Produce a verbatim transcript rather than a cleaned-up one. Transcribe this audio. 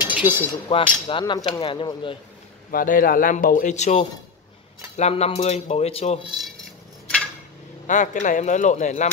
Chưa sử dụng qua, giá năm trăm ngàn nha mọi người. Và đây là lam bầu Echo, lam năm mươi bầu Echo. À, cái này em nói lộn này, lam.